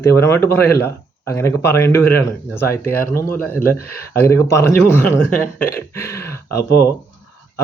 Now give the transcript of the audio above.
സാഹിത്യപരമായിട്ട് പറയല്ല, അങ്ങനെയൊക്കെ പറയേണ്ടി വരികയാണ്. ഞാൻ സാഹിത്യകാരനൊന്നുമല്ല, അല്ല, അങ്ങനെയൊക്കെ പറഞ്ഞു പോവാണ്. അപ്പോൾ.